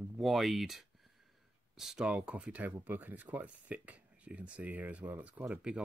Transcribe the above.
Wide style coffee table book, and it's quite thick, as you can see here as well. It's quite a big